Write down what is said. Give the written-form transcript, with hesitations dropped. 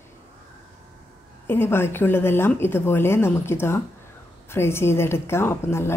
ഇനി ബാക്കിയുള്ളതെല്ലാം ഇതുപോലെ നമുക്കിതാ ഫ്രൈ ചെയ്തെടുക്കാം. അപ്പം നല്ല